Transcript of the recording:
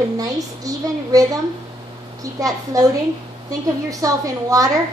A nice even rhythm. Keep that floating. Think of yourself in water.